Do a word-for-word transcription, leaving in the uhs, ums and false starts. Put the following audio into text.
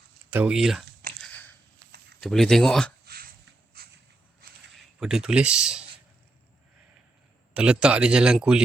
Tahu lah. Kita boleh tengok lah. Apa dia tulis. Terletak di Jalan Kuli.